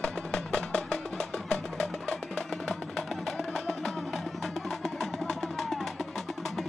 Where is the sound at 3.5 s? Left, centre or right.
Centre.